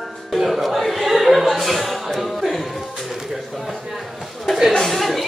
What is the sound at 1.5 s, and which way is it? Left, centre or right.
Speech, centre.